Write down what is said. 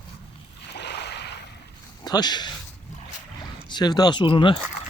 Taş sevdası uğruna.